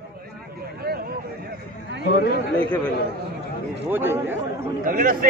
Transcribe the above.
नहीं के भइल हो जाइए।